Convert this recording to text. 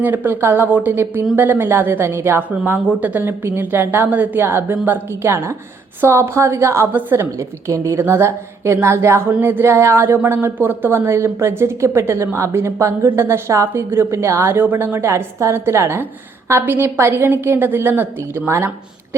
തെരഞ്ഞെടുപ്പിൽ കള്ളവോട്ടിന്റെ പിൻബലമില്ലാതെ തന്നെ രാഹുൽ മാങ്കൂട്ടത്തിന് പിന്നിൽ രണ്ടാമതെത്തിയ അബിൻ വർക്കിക്കാണ് സ്വാഭാവിക അവസരം ലഭിക്കേണ്ടിയിരുന്നത്. എന്നാൽ രാഹുലിനെതിരായ ആരോപണങ്ങൾ പുറത്തു വന്നതിലും പ്രചരിക്കപ്പെട്ടതിലും അബിന് പങ്കുണ്ടെന്ന ഷാഫി ഗ്രൂപ്പിന്റെ ആരോപണങ്ങളുടെ അടിസ്ഥാനത്തിലാണ് അബിനെ പരിഗണിക്കേണ്ടതില്ലെന്ന തീരുമാനം.